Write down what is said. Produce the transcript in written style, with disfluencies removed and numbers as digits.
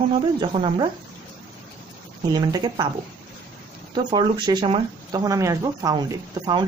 হবে? যখন আমরা এলিমেন্টটাকে পাবো। তো ফর লুপ শেষ আমার, তখন আমি আসবো ফাউন্ডে। তো ফাউন্ড।